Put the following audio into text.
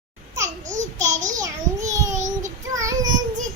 தண்ணி தேடி அங்கேயும் இங்கிட்டும் அலைஞ்சு.